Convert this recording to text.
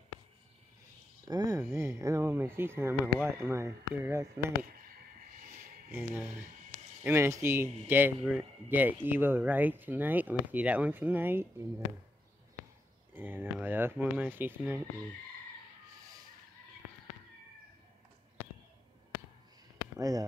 Oh man, I don't know what I'm gonna see tonight. I'm gonna watch, I'm gonna figure it out tonight. And I'm gonna see Dead Evil Right tonight. I'm gonna see that one tonight. And what else more am I gonna see tonight? And what else?